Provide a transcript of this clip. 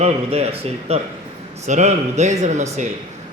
हृदय असेल तर. सरळ हृदय जर नसेल.